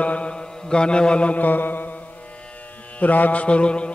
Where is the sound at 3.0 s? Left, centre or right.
Left.